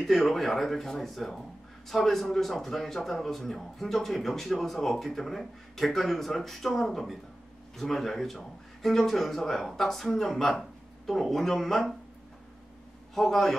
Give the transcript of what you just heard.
이때 여러분이 알아야 될 게 하나 있어요. 사업의 성질상 부당이 짧다는 것은요, 행정청의 명시적 의사가 없기 때문에 객관적 의사를 추정하는 겁니다. 무슨 말인지 알겠죠? 행정청의 의사가요, 딱 3년만 또는 5년만 허가.